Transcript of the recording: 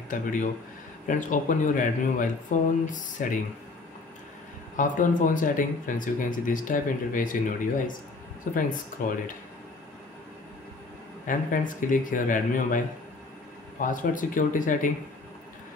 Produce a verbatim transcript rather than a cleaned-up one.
The video. Friends, open your Redmi mobile phone setting. After on phone setting, friends, you can see this type interface in your device. So friends, scroll it and friends, click here Redmi mobile password security setting.